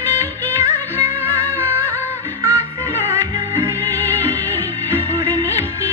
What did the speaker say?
की आशा आसमानों में उड़ने की।